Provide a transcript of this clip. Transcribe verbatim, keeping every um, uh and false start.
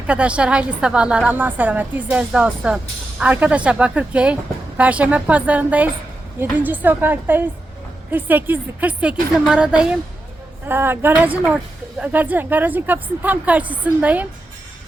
Arkadaşlar, hayırlı sabahlar. Allah'ın selameti üzerinizde olsun. Arkadaşlar, Bakırköy Perşembe Pazarındayız. yedinci sokaktayız. kırk sekiz kırk sekiz numaradayım. Ee, garajın ort garajın, garajın kapısının tam karşısındayım.